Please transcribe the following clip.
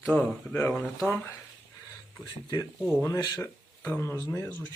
Так, де вони там? Посвіти. О, вони ще, певно, знизу.